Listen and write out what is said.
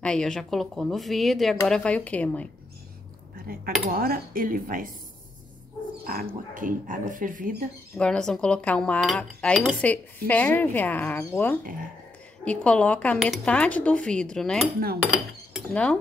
Aí, eu já colocou no vidro e agora vai o quê, mãe? Agora ele vai água quente, água fervida. Agora nós vamos colocar uma água. Aí você ferve a água e coloca a metade do vidro, né? Não. Não?